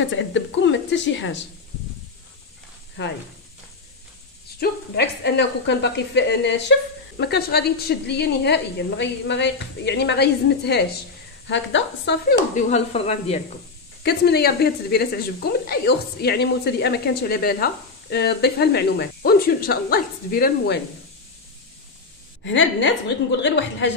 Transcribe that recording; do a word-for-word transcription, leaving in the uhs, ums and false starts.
كتعذبكم ما حتى شي حاجة. هاي شفتوا، بعكس انه كان باقي ناشف ما كانش غادي يتشد ليا نهائيا، ما غي ما غي يعني ما غيزمتهاش هكذا صافي. وديوها للفران ديالكم. كنتمنى يا ربي هاد التدبيره تعجبكم. اي أخت يعني مبتدئة ما كانش على بالها تضيفها المعلومات، ونمشيو ان شاء الله للتدبيره الموالية. هنا البنات بغيت نقول غير واحد الحاجة.